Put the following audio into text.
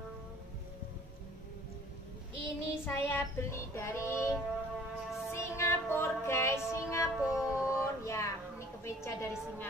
Ini saya beli dari Singapura guys, Singapura ya. Ini kemeja dari Singapura.